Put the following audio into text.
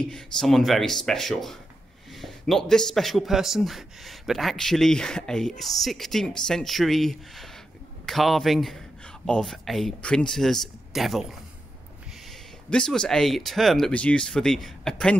Someone very special. Not this special person, but actually a 16th century carving of a printer's devil. This was a term that was used for the apprentice.